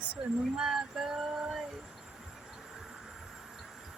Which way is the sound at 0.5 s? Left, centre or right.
Centre.